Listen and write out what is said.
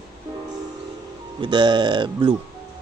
With the blue.